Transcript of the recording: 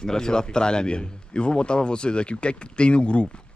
A galera só da tralha mesmo. Eu vou botar pra vocês aqui o que é que tem no grupo.